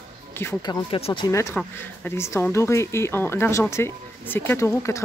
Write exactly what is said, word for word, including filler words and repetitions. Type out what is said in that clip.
Qui font quarante-quatre centimètres. Elle existe en doré et en argenté. C'est quatre euros quatre-vingt-dix.